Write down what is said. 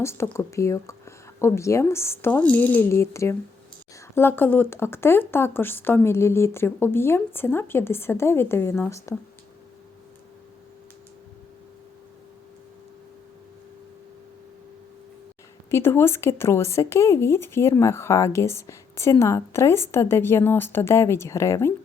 Копійок. Об'єм 100 мл. Лакалут Актив також 100 мл об'єм, ціна 59,90. Підгузки трусики від фірми Huggies. Ціна 399 гривень.